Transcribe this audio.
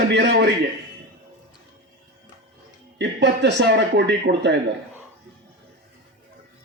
ನೀರಾವರಿಗೆ 20,000 ಕೋಟಿ ಕೊಡ್ತಾ ಇದ್ದಾರೆ.